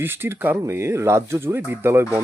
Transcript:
বৃষ্টির কারণে রাজ্য জুড়ে বিদ্যালয় বন্ধ।